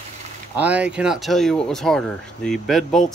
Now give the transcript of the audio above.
I cannot tell you what was harder, the bed bolts